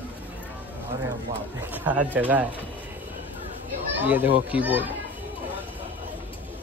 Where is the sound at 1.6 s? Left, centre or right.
Centre.